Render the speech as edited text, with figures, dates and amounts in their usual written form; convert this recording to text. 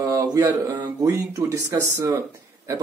We are going to discuss about.